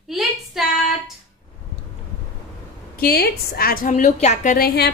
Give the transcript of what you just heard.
Let's start. Kids, आज हम लोग क्या कर रहे हैं?